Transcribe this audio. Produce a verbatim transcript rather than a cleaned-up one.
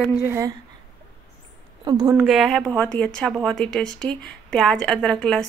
जो है भुन गया है, बहुत ही अच्छा, बहुत ही टेस्टी। प्याज, अदरक, लहसुन।